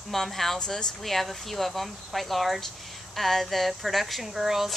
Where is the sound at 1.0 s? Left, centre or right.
Centre.